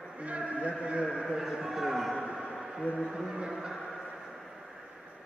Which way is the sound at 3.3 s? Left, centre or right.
Centre.